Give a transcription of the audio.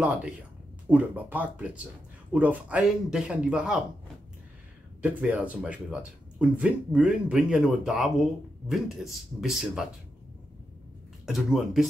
Solardächer oder über Parkplätze oder auf allen Dächern, die wir haben. Das wäre zum Beispiel was. Und Windmühlen bringen ja nur da, wo Wind ist, ein bisschen was. Also nur ein bisschen.